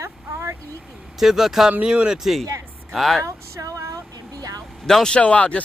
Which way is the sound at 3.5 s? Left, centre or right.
Right.